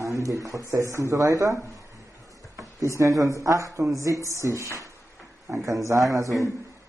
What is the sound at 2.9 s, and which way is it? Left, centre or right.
Speech, right.